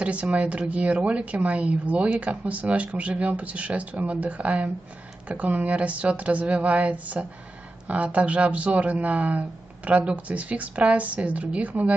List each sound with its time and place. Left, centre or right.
0.0 s a woman's voice: centre